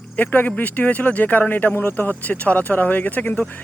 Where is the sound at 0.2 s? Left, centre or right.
Left.